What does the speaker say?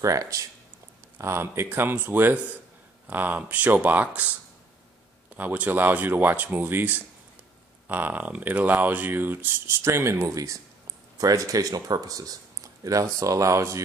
Scratch. It comes with Showbox, which allows you to watch movies. It allows you streaming movies for educational purposes. It also allows you